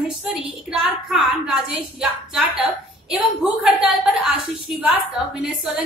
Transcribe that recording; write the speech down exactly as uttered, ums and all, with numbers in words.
महेश्वरी, इकरार खान, राजेश जाटव एवं भूख हड़ताल पर आशीष श्रीवास्तव, विनय सोलंकी।